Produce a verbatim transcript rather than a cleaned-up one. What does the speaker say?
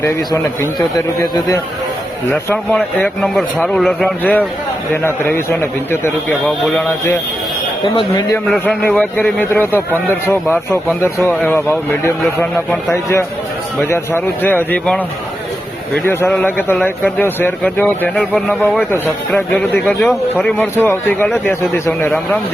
ત્રેવીસો ને પંચોતેર રૂપિયા સુધી. લસણ પણ એક નંબર સારું લસણ છે, જેના ત્રેવીસો ને પંચોતેર રૂપિયા ભાવ બોલાણા છે. તેમજ મીડિયમ લસણની વાત કરી મિત્રો, તો પંદરસો, બારસો, પંદરસો એવા ભાવ મીડિયમ લસણના પણ થાય છે. બજાર સારું જ છે હજી પણ. વિડીયો સારો લાગે તો લાઈક કરજો, શેર કરજો. ચેનલ પર નવા હોય તો સબસ્ક્રાઈબ જરૂરથી કરજો. ફરી મળશું આવતીકાલે, ત્યાં સુધી સૌને રામ રામ.